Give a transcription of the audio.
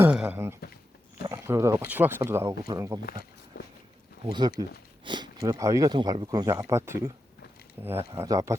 그러다가 막 추락사도 나오고 그러는 겁니다. 오솔길. 그래 바위 같은 거 밟을 거면 그냥 아파트. 예, 아주 아파트.